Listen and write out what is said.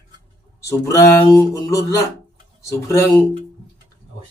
Sobrang unlod na. Sobrang.